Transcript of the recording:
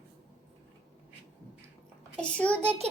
Şuradaki.